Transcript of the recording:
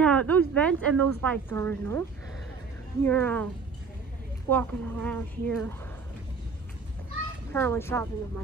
Those vents and those lights are original. You're walking around here, currently shopping with my